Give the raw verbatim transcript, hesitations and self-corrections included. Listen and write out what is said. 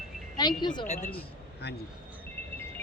Thank you so much. ہاں جی۔